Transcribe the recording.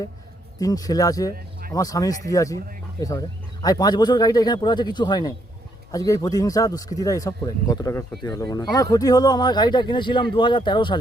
তিন ছেলে আছে, আমার স্বামী স্ত্রী আছে, এসব আছে। আর 5 বছর গাড়িটা এখানে পড়ে আছে, কিছু হয় নাই। আজকে এই প্রতিহিংসা দুষ্কৃতীরা এসব করে গেছে। কত টাকার ক্ষতি হলো মনে হয়? আমার ক্ষতি হলো, আমার গাড়িটা কিনেছিলাম 2013 সালে।